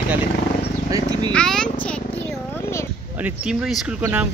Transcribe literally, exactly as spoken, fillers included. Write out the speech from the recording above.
अनि तिमी आयन छेत्री हो मेरो। अनि तिम्रो स्कुलको नाम?